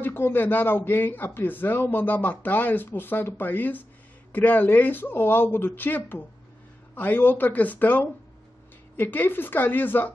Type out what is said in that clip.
Condenar alguém à prisão, mandar matar, expulsar do país, criar leis ou algo do tipo? Aí outra questão, e quem fiscaliza